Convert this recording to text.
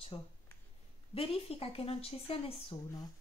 Verifica che non ci sia nessuno.